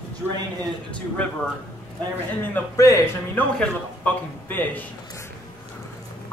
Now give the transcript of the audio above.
Drain it to river. I mean the fish. I mean, no one cares about the fucking fish.